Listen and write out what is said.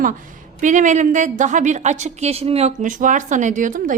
Ama benim elimde daha bir açık yeşilim yokmuş. Varsa ne diyordum da.